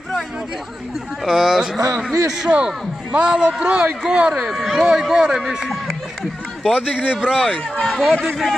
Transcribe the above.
Mišo, malo broj gore, Mišo. Podigni broj. Podigni.